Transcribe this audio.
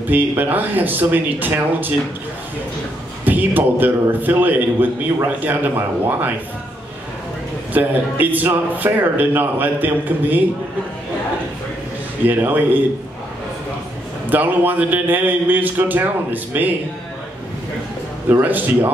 Compete, but I have so many talented people that are affiliated with me, right down to my wife, that it's not fair to not let them compete. You know, the only one that didn't have any musical talent is me. The rest of y'all.